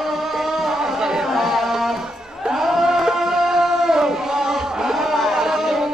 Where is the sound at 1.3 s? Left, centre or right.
Centre.